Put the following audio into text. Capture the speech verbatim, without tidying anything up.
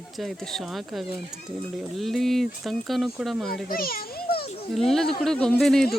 ನಿಜ ಇದು ಶಾಕ್ ಆಗುವಂಥದ್ದು. ನೋಡಿ, ಅಲ್ಲಿ ತನಕನೂ ಕೂಡ ಮಾಡಿದ್ದಾರೆ. ಎಲ್ಲದೂ ಕೂಡ ಗೊಂಬೆನೇ ಇದು.